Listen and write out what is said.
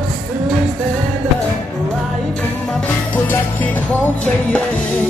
To stand up right for my people, I keep on saying.